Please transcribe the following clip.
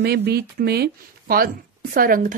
में बीच में कौन सा रंग था?